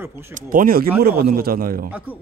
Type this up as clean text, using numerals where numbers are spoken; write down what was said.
보시고 본인 의견 물어보는 거잖아요.